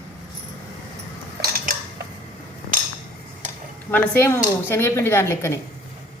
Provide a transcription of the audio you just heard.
మన సేమ్ శనగపిండి దాని లెక్కనే.